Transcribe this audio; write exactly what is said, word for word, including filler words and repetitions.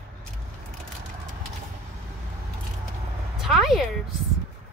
Tires.